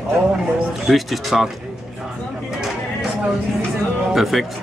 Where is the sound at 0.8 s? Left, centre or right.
Centre.